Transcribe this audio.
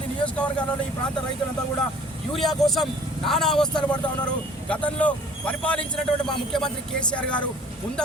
నియోజకవర్గాలలో ఈ ప్రాంత రైతులంతా కూడా యూరియా కోసం నానా అవస్థలు పడుతూ ఉన్నారు. గతంలో పరిపాలించినటువంటి మా ముఖ్యమంత్రి కేసీఆర్ గారు.